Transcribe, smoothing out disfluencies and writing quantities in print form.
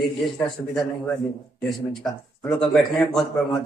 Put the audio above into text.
Desk का सुविधा नहीं हुआ, डेस्क बेंच का हम लोग का बैठने में बहुत प्रॉब्लम।